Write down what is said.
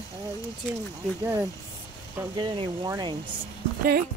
I love you too, Mom. Be good. Don't get any warnings. Okay?